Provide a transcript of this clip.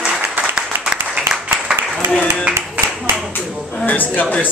There's